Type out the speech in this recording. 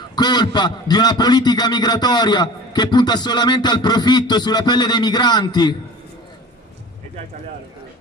Colpa di una politica migratoria che punta solamente al profitto sulla pelle dei migranti.